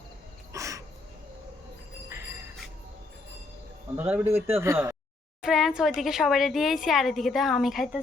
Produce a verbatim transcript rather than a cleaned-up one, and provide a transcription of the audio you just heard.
অন্ধকার ভিডিও করতে আছো? ফ্রেন্ডস, ওইদিকে সবাই দিয়েছি, আর এদিকে দেখো আমি খাইতে।